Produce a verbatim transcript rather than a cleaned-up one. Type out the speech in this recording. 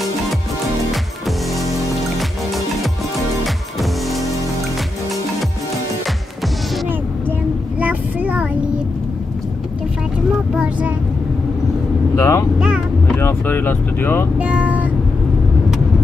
Mergem la Flori. Te facem o poză. Da? Da. Mergem la Flori la studio? Da.